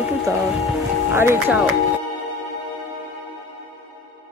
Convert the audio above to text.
Plus tard. Allez, ciao.